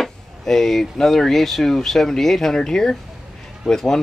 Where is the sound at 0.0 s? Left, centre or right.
Centre.